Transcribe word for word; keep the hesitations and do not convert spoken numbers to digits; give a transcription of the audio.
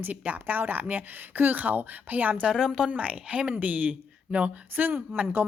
สิบ ดาบ เก้า ดาบเนี่ย คือเขาพยายามจะเริ่มต้นใหม่ให้มันดีเนาะซึ่งมันก็